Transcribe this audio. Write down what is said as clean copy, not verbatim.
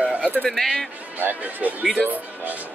Other than that, we just.